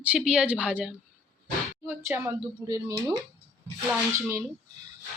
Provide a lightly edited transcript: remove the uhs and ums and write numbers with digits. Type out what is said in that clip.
উচ্ছে পেঁয়াজ ভাজা হচ্ছে আমার দুপুরের menu, lunch menu.